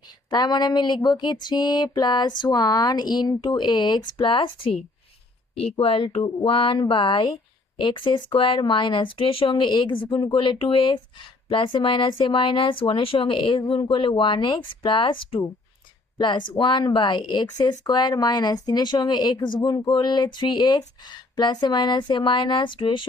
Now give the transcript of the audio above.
তার মানে আমি লিখবো কি? Three plus one into x plus three equal to one by x square minus two এর সঙ্গে এক্স গুণ করলে টু এক্স, প্লাসে মাইনাসে মাইনাস, ওয়ানের সঙ্গে এক্স গুণ করলে one x plus two, plus one by x square minus তিনের সঙ্গে এক্স গুণ করলে থ্রি এক্স, প্লাসে মাইনাসে মাইনাস, টু এর।